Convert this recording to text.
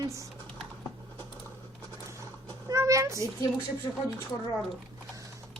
No więc Więc nie muszę przechodzić horroru.